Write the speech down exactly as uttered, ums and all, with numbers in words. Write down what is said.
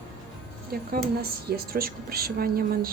яка в нас є, строчку пришивання манжету.